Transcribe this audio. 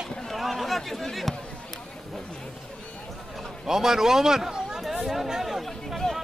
Vamos, Manu, vamos, Manu.